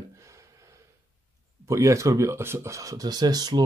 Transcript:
But yeah, it's got to be, did I say slow?